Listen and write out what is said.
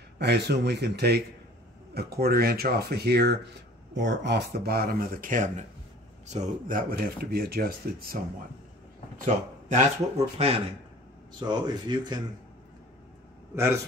I assume we can take a quarter inch off of here or off the bottom of the cabinet. So that would have to be adjusted somewhat. So that's what we're planning. So if you can let us